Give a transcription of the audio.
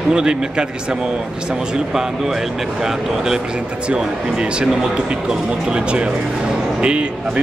Uno dei mercati che stiamo sviluppando è il mercato delle presentazioni, quindi essendo molto piccolo, molto leggero e avendo